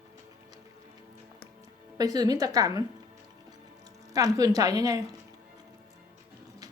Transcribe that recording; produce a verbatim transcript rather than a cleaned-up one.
ไปซื้อมิตรการมัน การขึ้นฉายใหญ่ๆ